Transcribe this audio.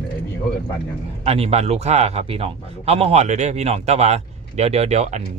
ไอ้นี่เขาเอิ้นบ้านหยัง อันนี้บ้านลูกค้าครับพี่น้อง บ้านลูกค้า เฮามาฮอดเลยเด้อพี่น้อง แต่ว่าเดี๋ยวอัน